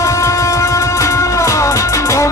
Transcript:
(no speech)